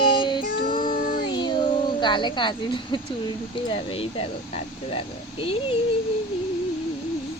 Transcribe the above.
To you. গালে কাঁচি চুল ঢুকে যাবে, এই দেখো কাঁদছে দেখো।